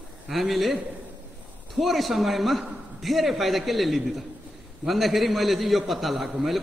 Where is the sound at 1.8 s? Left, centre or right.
Centre.